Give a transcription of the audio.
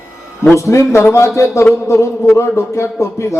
मुस्लिम धर्माचे तरुण तरुण पोरं डोक्यात टोपी.